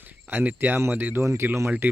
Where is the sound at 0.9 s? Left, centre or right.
Right.